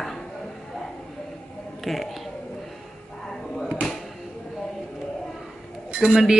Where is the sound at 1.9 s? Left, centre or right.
Centre.